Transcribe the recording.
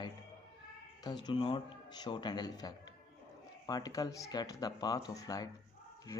Thus do not show Tyndall effect. Particles scatter the path of light.